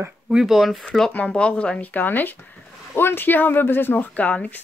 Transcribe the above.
Reborn Flop, man braucht es eigentlich gar nicht. Und hier haben wir bis jetzt noch gar nichts.